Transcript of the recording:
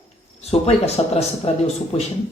सोपं आहे का? 17 17 दिवस उपोषण.